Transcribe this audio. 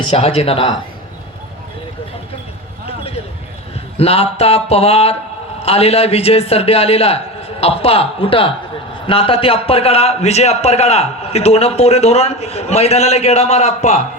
शहाजी नाना. नाता पवार आलेला आहे, विजय सरडे आलेला आहे. आप्पा उठा. नाता ती अप्पर काढा, विजय अप्पर काढा. ती दोन पोरे धरून मैदानाला गेडा मार आप्पा.